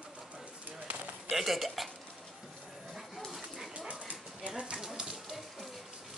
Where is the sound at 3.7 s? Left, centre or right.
Right.